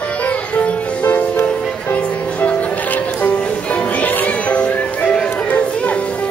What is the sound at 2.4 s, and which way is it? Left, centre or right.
Music, left.